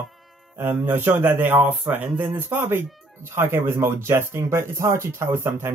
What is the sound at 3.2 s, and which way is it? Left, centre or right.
Speech, right.